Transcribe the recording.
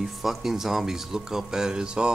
You fucking zombies look up at us all.